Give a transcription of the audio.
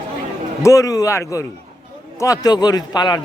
গরু আর গরু, কত গরু পালার।